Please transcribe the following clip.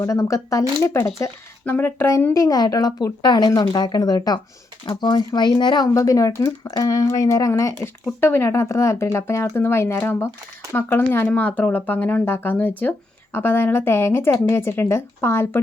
നമുക്ക് തല്ലിപ്പിടച്ച് നമ്മുടെ ട്രെൻഡിങ് ആയിട്ടുള്ള പുട്ടാണ് ഇന്ന് ഉണ്ടാക്കണത് കേട്ടോ. അപ്പോൾ വൈകുന്നേരം ആകുമ്പോൾ ബിനോട്ടൻ വൈകുന്നേരം അങ്ങനെ പുട്ട് ബിനോട്ടൻ അത്ര താല്പര്യമില്ല. അപ്പോൾ ഞാൻ ഇന്ന് വൈകുന്നേരം ആകുമ്പോൾ മക്കളും ഞാനും മാത്രമേ ഉള്ളൂ. അപ്പോൾ അങ്ങനെ ഉണ്ടാക്കാമെന്ന് വെച്ചു. അപ്പോൾ അതിനുള്ള തേങ്ങ ചിരണ്ടി വെച്ചിട്ടുണ്ട്. പാൽപ്പൊടി.